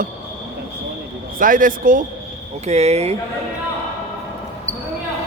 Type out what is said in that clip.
사이드 go. 오케이.